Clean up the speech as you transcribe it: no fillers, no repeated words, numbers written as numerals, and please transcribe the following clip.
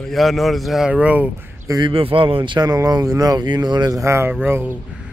Y'all notice how I roll. If you've been following the channel long enough, you know that's how I roll.